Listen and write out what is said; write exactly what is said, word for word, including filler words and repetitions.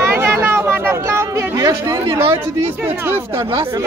Nein, Herr Laumann, das glauben wir nicht. Hier stehen die Leute, die es betrifft. Dann lassen